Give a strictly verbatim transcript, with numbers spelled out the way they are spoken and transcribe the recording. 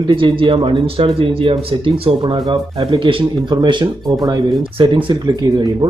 Change ചെയ്യാം, uninstall change ചെയ്യാം, settings open ആക്കാം, application information open ആയി വരും. സെറ്റിംഗ്സിൽ ക്ലിക്ക് ചെയ്ത് കഴിയുമ്പോൾ.